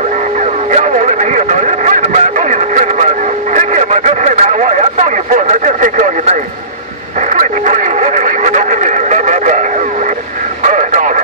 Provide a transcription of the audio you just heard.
Y'all won't let me hear, though. He's a friend of mine. I know he's a friend of mine. Take care, my good friend. How are you? I know your voice. I just can't call your name. Switch, please. But no condition. Bye, bye, bye. Buzz.